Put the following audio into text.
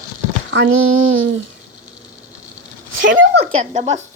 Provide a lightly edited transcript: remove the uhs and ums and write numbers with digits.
아니, 3명밖에 안 남았어.